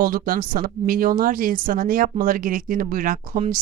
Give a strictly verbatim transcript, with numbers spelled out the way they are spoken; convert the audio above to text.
Olduklarını sanıp milyonlarca insana ne yapmaları gerektiğini buyuran komünist.